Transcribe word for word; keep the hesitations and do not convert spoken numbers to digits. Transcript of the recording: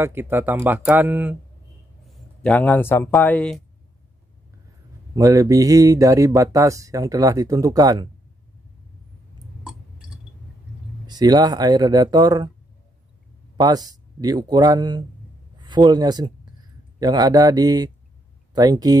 Kita tambahkan, jangan sampai melebihi dari batas yang telah ditentukan. Isilah air radiator pas di ukuran fullnya yang ada di tangki.